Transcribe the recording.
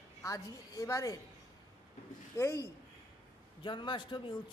আজ এবারে এই জন্মাষ্টমী।